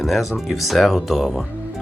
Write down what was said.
Майонезом, і все готово.